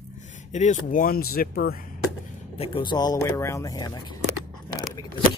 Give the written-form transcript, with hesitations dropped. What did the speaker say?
It is one zipper that goes all the way around the hammock. All right, let me get this.